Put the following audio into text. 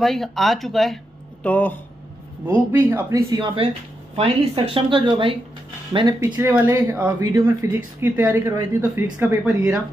भाई आ चुका है, तो भूख भी अपनी सीमा पे। फाइनली सक्षम का जो है भाई, मैंने पिछले वाले वीडियो में फिजिक्स की तैयारी करवाई थी, तो फिजिक्स का पेपर ये रहा।